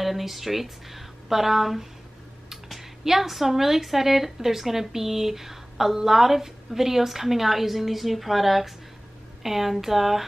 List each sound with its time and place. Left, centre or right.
0.0 s a woman's voice: centre